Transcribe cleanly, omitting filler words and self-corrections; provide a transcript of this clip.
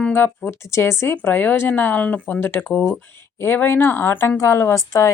పూర్తి చేసి ప్రయోజనాలను పొందుటకు ఏవైనా ఆటంకాలు వస్తాయా?